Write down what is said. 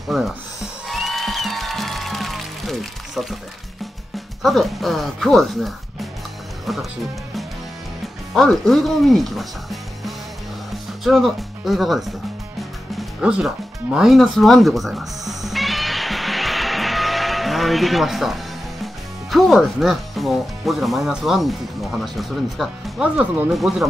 ございます。はい、さてさて。さて、今日はですね、私、ある映画を見に行きました。そちらの映画がですね、ゴジラマイナスワンでございます。見てきました。今日はですね、そのゴジラマイナスワンについてのお話をするんですが、まずはそのね、ゴジラ